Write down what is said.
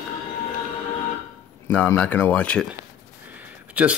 No, I'm not going to watch it. Just